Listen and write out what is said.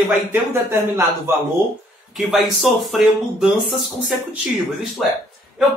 Vai ter um determinado valor que vai sofrer mudanças consecutivas. Isto é, eu